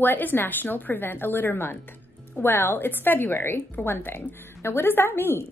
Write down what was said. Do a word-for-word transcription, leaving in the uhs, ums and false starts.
What is National Prevent a Litter Month? Well, it's February, for one thing. Now, what does that mean?